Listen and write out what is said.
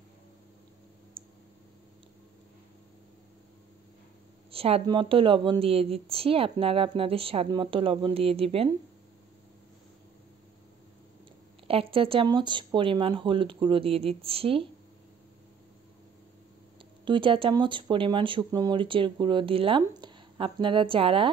স্বাদ মতো লবণ দিয়ে দিচ্ছি, আপনারা আপনাদের স্বাদ মতো লবণ দিয়ে দিবেন। 1 চা চামচ পরিমাণ হলুদ গুঁড়ো দিয়ে দিচ্ছি। 2 চা চামচ পরিমাণ শুকনো মরিচের গুঁড়ো দিলাম। আপনারা যারা